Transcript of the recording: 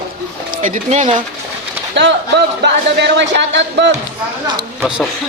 Edit mo yan ha. Do, Bob, baka daw meron kang shoutout, Bob. Pasok.